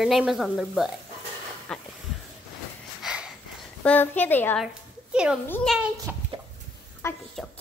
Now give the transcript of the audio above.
Their name is on their butt. Right. Well, here they are. Little Mina and Chato. Aren't they so